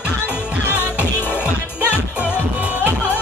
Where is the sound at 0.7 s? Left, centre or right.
Left.